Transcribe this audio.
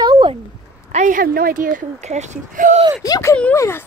Owen. I have no idea who KFC. You can win a